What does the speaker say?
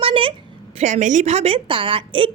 মানে ফ্যামিলিভাবে তারা এই।